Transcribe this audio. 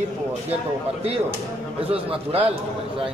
Equipo, a cierto partido. Eso es natural. O sea,